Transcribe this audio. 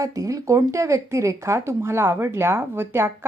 कोणत्या व्यक्तिरेखा तुम्हाला आवडल्या व त्या?